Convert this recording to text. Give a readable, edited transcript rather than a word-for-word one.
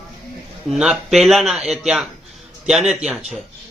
ના પહેલાંના એ ત્યાં ને ત્યાં છે.